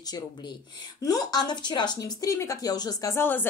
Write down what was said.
Рублей. Ну, а на вчерашнем стриме, как я уже сказала, за